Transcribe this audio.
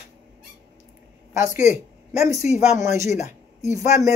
Parce que même s'il va manger là, il va.